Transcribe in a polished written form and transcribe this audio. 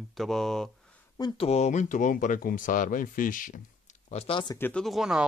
Muito bom, muito bom, muito bom para começar. Bem fixe. Lá está a saqueta do Ronaldo.